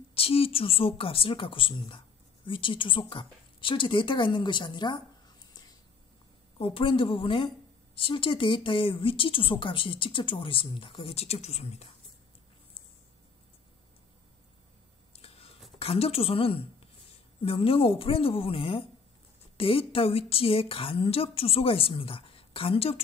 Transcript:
위치 주소 값을 갖고 있습니다. 위치 주소 값. 실제 데이터가 있는 것이 아니라 operand 부분에 실제 데이터의 위치 주소 값이 직접적으로 있습니다. 그게 직접 주소입니다. 간접 주소는 명령어 operand 부분에 데이터 위치에 간접 주소가 있습니다. 간접